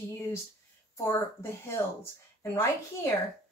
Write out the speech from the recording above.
Used for the hills. And right here,